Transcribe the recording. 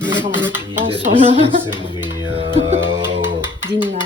Tamam. İyice Sonra miskinsin bugün ya. Dinlen.